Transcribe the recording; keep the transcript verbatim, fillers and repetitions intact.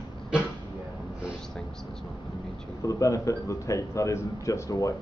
Yeah. One of those things that's not going to be achieved. For the benefit of the tape, that isn't just a white.